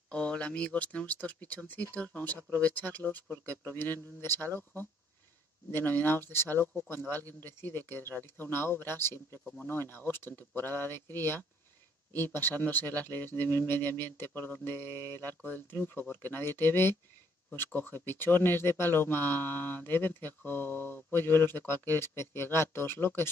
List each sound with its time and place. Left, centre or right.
0.1 s speech: centre
5.7 s speech: left
9.4 s speech: centre
9.7 s speech: left